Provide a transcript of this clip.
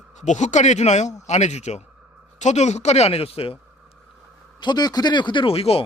뭐 흙갈이 해주나요? 안 해주죠. 저도 흙갈이 안 해줬어요. 저도 그대로요, 그대로. 이거.